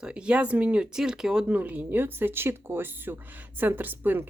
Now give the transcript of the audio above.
Я зміню тільки одну лінію, це чітко ось цю центр спинки.